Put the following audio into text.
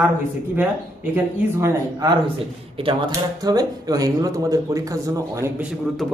আর হয়েছে। কি ভাইয়া? এখানে ইজ হয় নাই, আর হয়েছে। এটা মাথায় রাখতে হবে এবং এগুলো তোমাদের পরীক্ষার জন্য অনেক বেশি গুরুত্বপূর্ণ।